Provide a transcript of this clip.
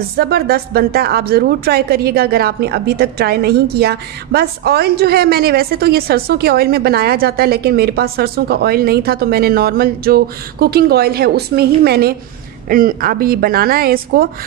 ज़बरदस्त बनता है। आप ज़रूर ट्राई करिएगा अगर आपने अभी तक ट्राई नहीं किया। बस ऑयल जो है, मैंने वैसे तो ये सरसों के ऑयल में बनाया जाता है, लेकिन मेरे पास सरसों का ऑयल नहीं था तो मैंने नॉर्मल जो कुकिंग ऑयल है उसमें ही मैंने अभी बनाना है इसको।